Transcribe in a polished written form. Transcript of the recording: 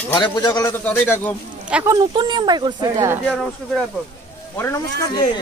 ঘরে পূজা করলে তো তোরই ডাকুম। এখন নতুন নিয়ম বাই করছে এটা। নমস্কার করে পরে নমস্কার দে।